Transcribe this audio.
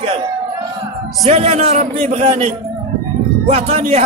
قال أنا ربي بغاني وأعطاني.